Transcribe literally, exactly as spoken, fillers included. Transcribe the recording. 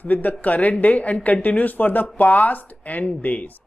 with the current day and continues for the past n days.